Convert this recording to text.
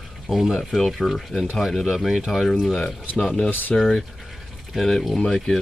on that filter and tighten it up any tighter than that. It's not necessary, and it will make it